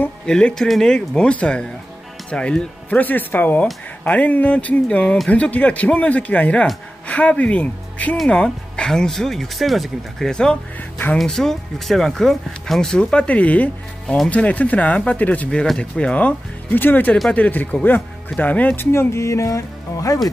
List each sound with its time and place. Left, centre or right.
0.3 s speech: centre
3.0 s speech: left
8.8 s speech: centre
13.0 s speech: centre
14.0 s speech: centre
14.3 s speech: left
16.7 s speech: left
18.8 s speech: left